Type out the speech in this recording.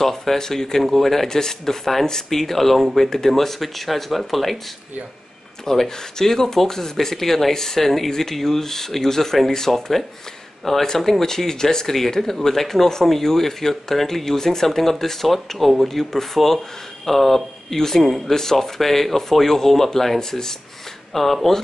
Software, so you can go ahead and adjust the fan speed along with the dimmer switch as well for lights. Yeah. All right. So here you go, folks. This is basically a nice and easy to use, user-friendly software. It's something which he's just created. We'd like to know from you if you're currently using something of this sort, or would you prefer using this software for your home appliances. Also,